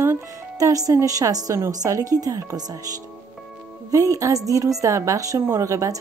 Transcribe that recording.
در سن 69 سالگی درگذشت. وی از دیروز در بخش مراقبت.